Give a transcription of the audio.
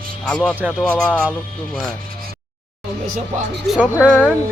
আলো আছে এত, বাবা আলো তো, হ্যাঁ। So friend.